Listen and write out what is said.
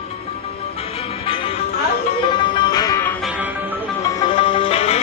(no speech)